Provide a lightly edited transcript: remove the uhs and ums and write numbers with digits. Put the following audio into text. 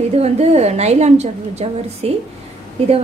இது வந்து நைலான் ஜவ்வரிசி. இதை